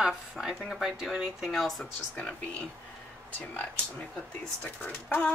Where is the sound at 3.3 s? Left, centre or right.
Left.